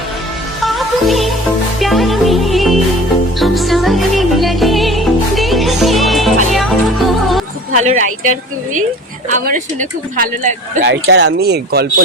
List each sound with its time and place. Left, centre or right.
0.6 s music: centre
7.8 s speech: right
9.3 s speech: right